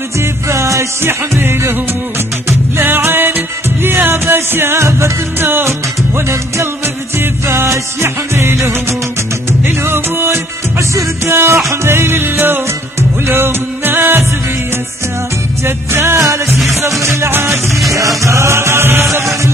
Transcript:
جفاش يحمل هموم، لا عين ليابا شافت النوم، وأنا بقلبي بجفاش يحمل هموم. الهموم عشرته وحمل اللوم، ولوم الناس بيسا جدال شي صبر العاشق.